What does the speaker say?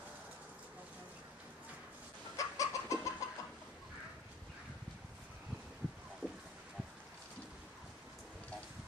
(no speech)